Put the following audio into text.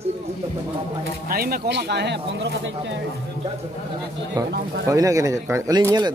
ᱴᱟᱭᱤᱢ ᱮ ᱠᱚᱢ ᱟᱠᱟᱫ, ᱦᱮᱸ, 15 ᱠᱟᱛᱮ᱾ ᱦᱳᱭ, ᱤᱱᱟᱹᱜ ᱜᱮ ᱮᱱᱮᱡ ᱠᱟᱱᱟ᱾ ᱟᱹᱞᱤᱧ ᱧᱮᱞᱮᱫ᱾